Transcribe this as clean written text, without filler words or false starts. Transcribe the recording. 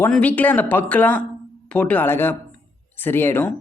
1 வீக்கில் அந்த பக்குலாம் போட்டு அழகாக சரியாயிடும்.